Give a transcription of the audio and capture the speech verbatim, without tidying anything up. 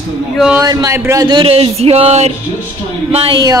Here my brother is here. My.